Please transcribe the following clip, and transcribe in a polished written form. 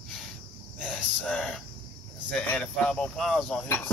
Yes, sir. I said added 5 more pounds on here.